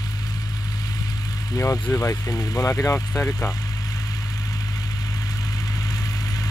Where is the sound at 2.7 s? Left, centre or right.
Left.